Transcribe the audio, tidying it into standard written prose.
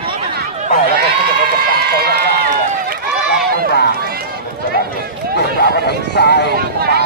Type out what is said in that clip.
ไปแล้วก็ขึ้นไปตรงกลางไปแล้ว รับขึ้นมา เกิดจากว่าถึงซ้ายมา